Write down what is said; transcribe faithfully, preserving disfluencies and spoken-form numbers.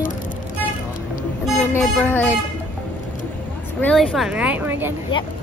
In the neighborhood. It's really fun, right, Morgan? Yep.